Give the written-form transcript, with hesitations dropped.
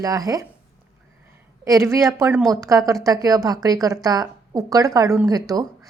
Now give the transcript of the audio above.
आहे. एरवी आपण मोदकाकरता किंवा भाकरीकरता उकड काढून घेतो.